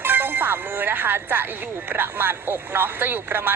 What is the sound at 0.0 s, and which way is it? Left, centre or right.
Music, right.